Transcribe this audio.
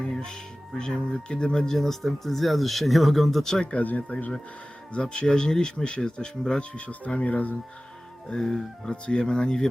Już później mówię, kiedy będzie następny zjazd, już się nie mogą doczekać, nie? Także zaprzyjaźniliśmy się, jesteśmy braćmi, siostrami, razem pracujemy na niwie.